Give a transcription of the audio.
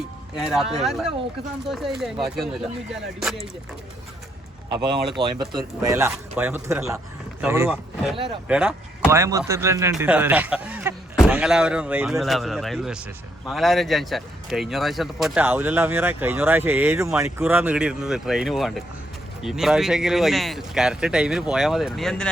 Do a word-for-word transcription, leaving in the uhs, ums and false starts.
ഞാൻ രാത്രി ഓക്ക് സന്തോഷായില്ലേ? ബാക്കിയൊന്നുമില്ല. അടിപൊളിയായില്ലേ? അപ്പൊ നമ്മള് കോയമ്പത്തൂർ റെയിലാ, കോയമ്പത്തൂരല്ല, നമ്മള് എടാ. കോയമ്പത്തൂരിൽ തന്നെ ഉണ്ട് ഇതുവരെ. Mangalapuram railway Mangalapuram railway station. Mangalapuram junction. കഴിഞ്ഞ പ്രാവശ്യത്തെ പോലത്തെ ആവില്ലല്ലോ അമീറ. കഴിഞ്ഞ പ്രാവശ്യം ഏഴ് മണിക്കൂറാണ് ഇവിടെ ഇരുന്നത് ട്രെയിൻ പോകാണ്ട്. ഈ പ്രാവശ്യമെങ്കിലും പിന്നെ കറക്റ്റ് ടൈമിന് പോയാൽ മതി. നീ എന്തിനാ?